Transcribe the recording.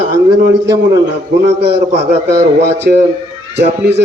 अंगणवाडीतल्या मुलांना गुणाकार, भागाकार, वाचन, जापनीज.